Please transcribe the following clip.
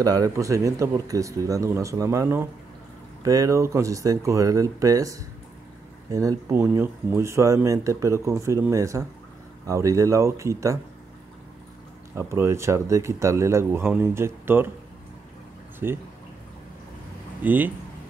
Grabar el procedimiento porque estoy grabando con una sola mano, pero consiste en coger el pez en el puño muy suavemente pero con firmeza, abrirle la boquita, aprovechar de quitarle la aguja a un inyector, ¿sí? Y